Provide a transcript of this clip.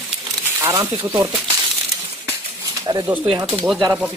आराम से इसको तोड़ते। अरे दोस्तों यहाँ तो बहुत ज़्यादा पपीता।